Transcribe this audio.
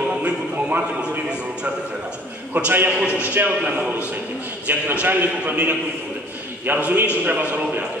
Ми будемо мати можливість залучати глядачів. Хоча я хочу ще одне наголосити, як начальник управління культури. Я розумію, що треба заробляти.